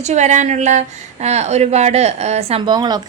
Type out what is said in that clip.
വരാനുള്ള ഒരുപാട് സംഭവങ്ങളൊക്കെ.